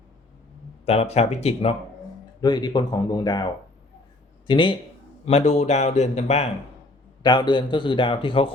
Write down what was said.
สำหรับชาวพิจิกเนาะ ด้วยอิทธิพลของดวงดาว ทีนี้มาดูดาวเดือนกันบ้าง ดาวเดือนก็คือดาวที่เขา